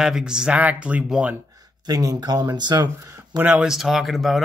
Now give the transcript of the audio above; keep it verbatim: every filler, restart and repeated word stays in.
Have exactly one thing in common. So when I was talking about,